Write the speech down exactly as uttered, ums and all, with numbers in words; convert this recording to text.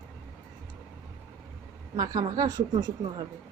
মাখা মাখা শুকনো শুকনো হবে।